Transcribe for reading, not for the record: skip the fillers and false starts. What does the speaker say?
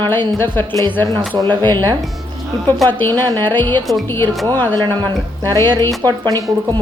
இந்த ஃபெர்டிலைசர் நான் சொல்லவே இல்லை. இப்போ பார்த்தீங்கன்னா நிறைய தொட்டி இருக்கும், அதில் நம்ம நிறைய ரீபாட் பண்ணி கொடுக்க.